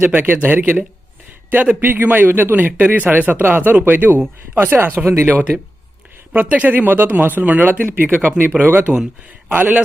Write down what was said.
Package जाहीर केले. त्यात पीक विमा योजनेतून हेक्टरी 17,500 रुपये देऊ असे आश्वासन दिले होते. प्रत्यक्षात ही मदत महसूल मंडळातील पीक कापणी प्रयोगातून आलेल्या.